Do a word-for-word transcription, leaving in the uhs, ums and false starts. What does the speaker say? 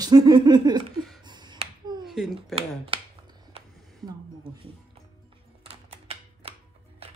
Hindbær. Nå, må.